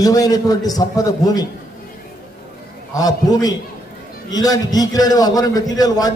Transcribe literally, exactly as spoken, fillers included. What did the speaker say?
విలువైనటువంటి సంపద భూమి. ఆ భూమి ఇలాంటి డీగ్రేడ్ అవ్వని మెటీరియల్ వాడి.